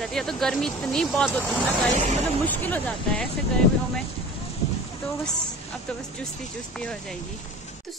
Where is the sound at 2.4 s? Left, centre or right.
Centre.